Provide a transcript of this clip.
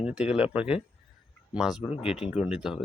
নিতে গেলে আপনাকে মাছগুলো গেটিং করে নিতে হবে।